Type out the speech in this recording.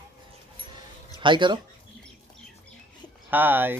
हाय करो, हाय।